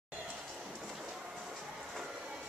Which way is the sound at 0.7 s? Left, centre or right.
Centre.